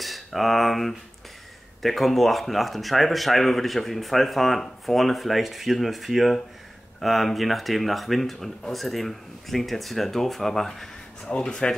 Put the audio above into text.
Der Combo 808 und Scheibe. Scheibe würde ich auf jeden Fall fahren. Vorne vielleicht 404, je nachdem nach Wind. Und außerdem klingt jetzt wieder doof, aber das Auge fährt.